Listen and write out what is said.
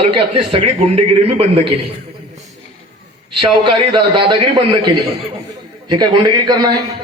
तालुक्यातली सगळी गुंडेगिरी मी बंद केली, शाहूकारी दादागिरी बंद केली. हे काय गुंडेगिरी करणं आहे?